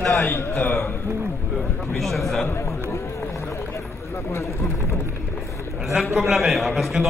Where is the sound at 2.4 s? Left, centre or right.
Left.